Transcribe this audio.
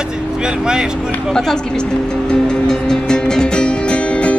Теперь в моей шкуре. Пацанские песни.